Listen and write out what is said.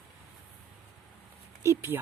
І п'ятий.